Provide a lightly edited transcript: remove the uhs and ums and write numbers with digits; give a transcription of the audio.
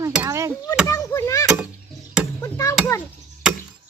จะเอาเอง คุณต้องคุณนะ คุณต้องคุณ